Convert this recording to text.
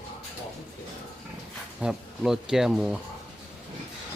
ครับรสแก้หมู